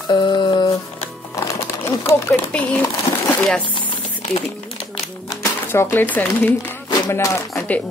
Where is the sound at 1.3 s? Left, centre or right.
Left.